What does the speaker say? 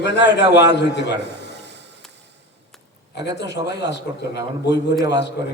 না, এটা ওয়াজ হইতে পারে না। আগে তো সবাই ওয়াজ করতো না, এখন বই ভরিয়া ওয়াজ করে।